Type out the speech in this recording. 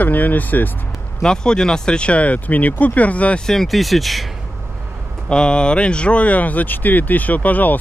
В нее не сесть. На входе нас встречают Мини Купер за 7000, Range Rover за 4000. Вот, пожалуйста.